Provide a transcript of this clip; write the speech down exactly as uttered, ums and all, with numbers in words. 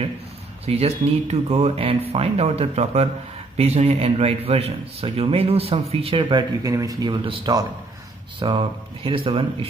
So you just need to go and find out the proper based on your Android version. So you may lose some feature, but you can eventually able to install it. So here is the one.